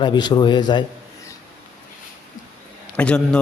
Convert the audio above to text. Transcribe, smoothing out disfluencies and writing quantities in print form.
শুরু হয়ে যায়। এজন্য।